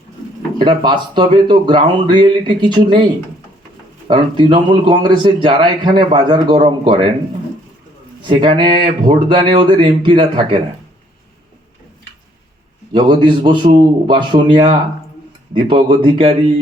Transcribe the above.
এটা বাস্তবে তো গ্রাউন্ড রিয়েলিটি কিছু নেই, কারণ তৃণমূল কংগ্রেসের যারা এখানে বাজার গরম করেন, সেখানে ভোটদানে ওদের এমপিরা থাকে না। জগদীশ বসু বা সোনিয়া, দীপক অধিকারী।